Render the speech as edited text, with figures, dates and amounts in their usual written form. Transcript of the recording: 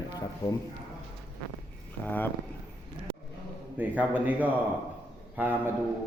ครับผม ครับ นี่ครับวันนี้ก็ พามาดู